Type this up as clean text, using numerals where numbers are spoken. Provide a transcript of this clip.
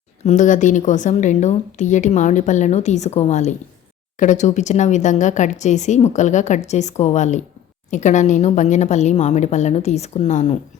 ముందుగా దీనికోసం 2 తీయటి మామిడి పళ్ళను తీసుకోవాలి. ఇక్కడ చూపించిన విధంగా కట్ చేసి ముక్కలుగా కట్ చేసుకోవాలి. ఇక్కడ నేను బంగినపల్లి మామిడి పళ్ళను తీసుకున్నాను.